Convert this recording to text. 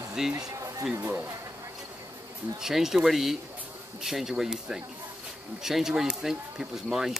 Disease-free world. You change the way you eat, you change the way you think. You change the way you think, people's minds.